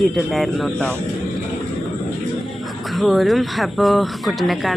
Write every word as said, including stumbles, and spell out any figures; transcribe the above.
ട്ടുണ്ടായിരുന്നു കേട്ടോ ഓരും. അപ്പോൾ കുട്ടീനെ കാണാൻ.